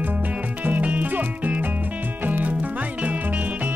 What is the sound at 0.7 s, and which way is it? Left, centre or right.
Music, right.